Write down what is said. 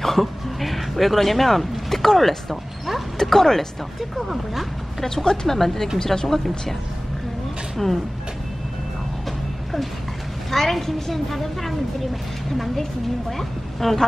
왜 그러냐면 특허를 냈어. 어? 특허를 냈어. 특허가 뭐야? 그래, 총각김치만 만드는 김치라 총각김치야. 그래? 응. 그럼 다른 김치는 다른 사람들이 다 만들 수 있는 거야? 응,